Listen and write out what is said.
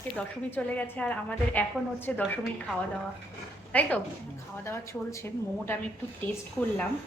দশমী চলে গেছে আর আমাদের এখন হচ্ছে দশমীর খাওয়া দাওয়া, তাই তো? খাওয়া দাওয়া চলছে। মোমোটা আমি একটু টেস্ট করলাম।